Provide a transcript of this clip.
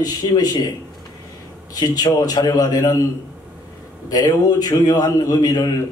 심의시 기초 자료가 되는 매우 중요한 의미를.